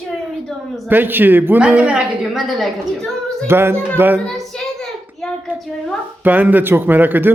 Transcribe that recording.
Videomuza. Peki bunu Ben de merak ediyorum. Ben de like atıyorum. Videomuzu izleyen arkadaşlara da like atıyorum. Ben de çok merak ediyorum.